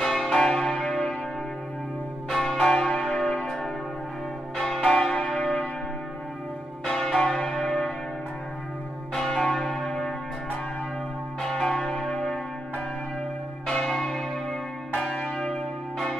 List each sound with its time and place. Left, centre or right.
0.0 s church bell: centre
2.3 s church bell: centre
6.9 s church bell: centre
9.1 s church bell: centre
11.6 s church bell: centre
13.8 s church bell: centre